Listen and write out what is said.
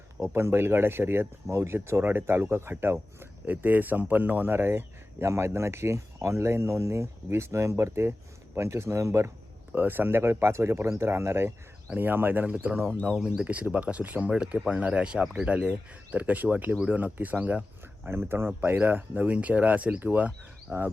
Open बैलगाडा शर्यत मौजे चोराडे, तालुका खटाव येथे संपन्न होणार आहे. या मैदानाची ऑनलाईन नोंदणी 20 नोव्हेंबर ते 25 नोव्हेंबर संध्याकाळी 5 वाजेपर्यंत राहणार आहे. आणि या मैदानात मित्रांनो, नवमिंद केसरी बकासूर 100% पळणार आहे अशी अपडेट आली आहे. तर कशी वाटली व्हिडिओ नक्की सांगा. आणि मित्रांनो, पायरा नवीन चेहरा असेल किंवा